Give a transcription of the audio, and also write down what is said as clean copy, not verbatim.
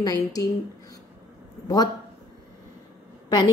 19 बहुत पैनिक।